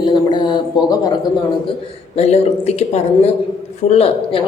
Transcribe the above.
നമ്മുടെ പുക പറക്കുന്ന കണക്ക് നല്ല വൃത്തിക്ക് പറന്ന് ഫുള്ള് ഞങ്ങൾ.